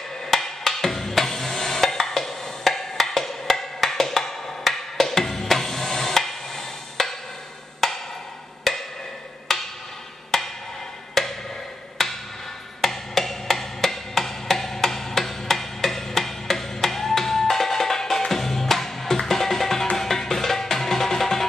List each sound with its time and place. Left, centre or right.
0.3 s music: centre
7.8 s wood block: centre
10.3 s music: centre
12.8 s percussion: centre
18.3 s music: centre